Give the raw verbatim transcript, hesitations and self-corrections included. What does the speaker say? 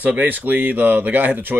So basically, the, the guy had the choice.